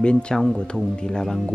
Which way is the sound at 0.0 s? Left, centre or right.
Centre.